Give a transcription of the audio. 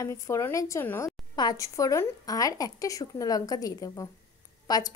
আমি ফোড়নের জন্য 5 ফোড়ন আর একটা শুকনো লঙ্কা দিয়ে দেবো। 5।